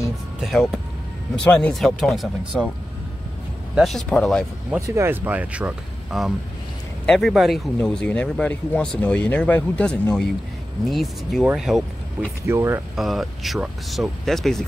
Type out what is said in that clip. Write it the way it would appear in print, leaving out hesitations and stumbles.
Needs to help. Somebody needs help towing something. So that's just part of life. Once you guys buy a truck, everybody who knows you and everybody who wants to know you and everybody who doesn't know you needs your help with your truck. So that's basically.